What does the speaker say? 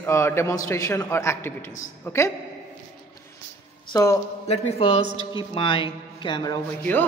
demonstration or activities. Okay, so let me first keep my camera over here.